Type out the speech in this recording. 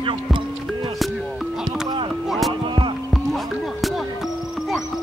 Isso. Não para. Boa, Ivan.